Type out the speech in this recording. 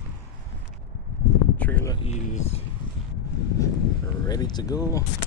Trailer is ready to go.